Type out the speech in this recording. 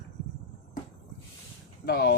ต้องเอา